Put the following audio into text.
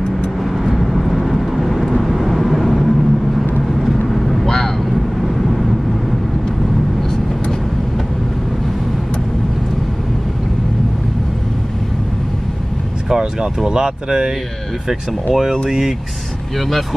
Wow. This car's gone through a lot today. Yeah. We fixed some oil leaks. Your left